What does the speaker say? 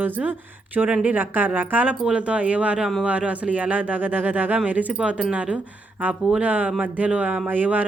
రోజు చూడండి రకరకాల పూలతో అయ్యవారు అమ్మవారు అసలు ఎలా దగ దగ దగ మెరిసిపోతున్నారు. ఆ పూల మధ్యలో అయ్యవారు.